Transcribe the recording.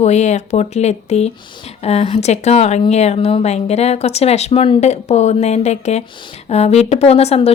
പോയി എയർപോർട്ടിലെത്തി. ചെക്കൻ ഉറങ്ങിയായിരുന്നു. ഭയങ്കര കുറച്ച് വിഷമമുണ്ട് പോകുന്നതിന്റെയൊക്കെ. വീട്ടിൽ പോകുന്ന സന്തോഷം.